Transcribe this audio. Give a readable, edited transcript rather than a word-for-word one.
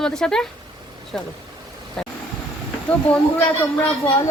তোমাদের সাথে, চলো। তো বন্ধুরা তোমরা বলো।